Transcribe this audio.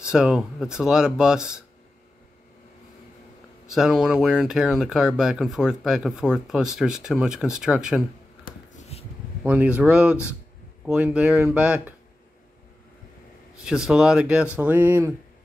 So it's a lot of bus. So I don't want to wear and tear on the car back and forth, back and forth. Plus there's too much construction on these roads going there and back. It's just a lot of gasoline.